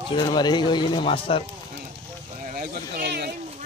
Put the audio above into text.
చూడండి మరి ఈయన మాస్టర్.